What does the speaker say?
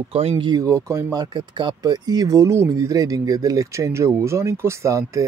CoinGecko, CoinMarketCap, i volumi di trading dell'exchange EU sono in costante